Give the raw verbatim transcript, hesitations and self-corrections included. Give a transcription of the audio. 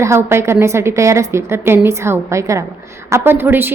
हा उपाय करण्यासाठी तयार असतील तर त्यांनीच हा उपाय करावा. आपण थोडीशी.